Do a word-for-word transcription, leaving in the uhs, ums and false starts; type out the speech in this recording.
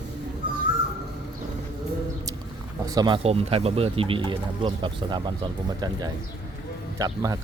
สมาคมไทยบาร์เบอร์ ที บี เอ นะครับร่วมกับสถาบันสอนผมอาจารย์ใหญ่ จัดมห